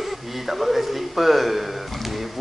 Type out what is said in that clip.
Eh, tak pakai slipper.